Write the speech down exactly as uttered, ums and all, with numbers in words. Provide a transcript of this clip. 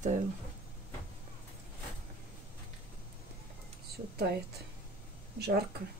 Все тает. Жарко.